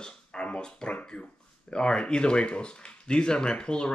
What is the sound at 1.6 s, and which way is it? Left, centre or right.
Speech, left.